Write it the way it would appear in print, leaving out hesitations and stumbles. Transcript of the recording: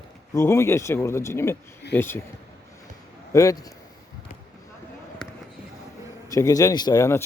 Ruhu mu geçecek orada, cini mi geçecek? Evet. Çekeceksin işte ayağına.